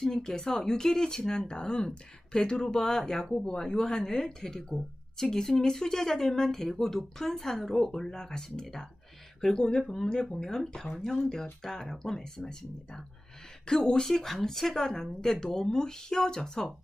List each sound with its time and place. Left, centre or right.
0.0 s speech: centre